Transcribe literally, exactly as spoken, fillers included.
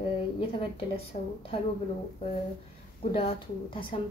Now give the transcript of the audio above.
የተበደለ ሰው ተሎ ብሎ ጉዳቱ ተሰምቶ።